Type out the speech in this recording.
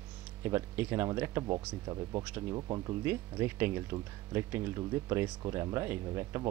এবার এখানে আমাদের একটা বক্স নিতে হবে। বক্সটা নিব কন্ট্রোল দিয়ে রেক্ট্যাঙ্গেল টুল দিয়ে প্রেস করে আমরা এইভাবে একটা বক্স।